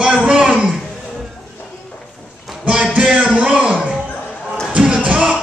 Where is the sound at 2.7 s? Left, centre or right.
Right.